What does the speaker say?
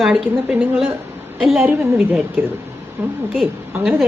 കാണിക്കുന്ന പെണ്ണുങ്ങൾ എല്ലാവരും എന്ന് വിചാരിക്കരുത്. ഓക്കെ, അങ്ങനെ.